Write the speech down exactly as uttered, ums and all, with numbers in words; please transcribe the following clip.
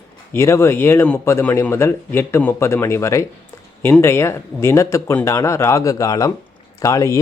இரவு ஏழு முப்பது மணி முதல் எட்டு முப்பது மணி வரை. இன்றைய தினத்துக்குண்டான ராகு காலம் காலை.